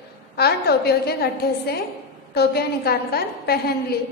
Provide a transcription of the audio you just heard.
और टोपियों के गट्ठे से टोपियां निकालकर पहन ली।